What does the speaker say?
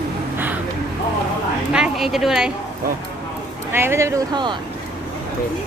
ไปเองจะดูอะไร ไหนว่าจะไปดูท่อ